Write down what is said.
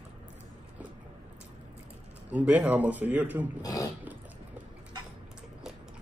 We've been here almost a year too.